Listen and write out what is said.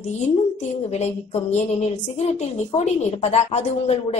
இது இன்னும் தீங்கு விளைவிக்கும். ஏனெனில் சிகரெட்டில் நிகோடின் இருப்பதால் அது உங்கள் உடல்.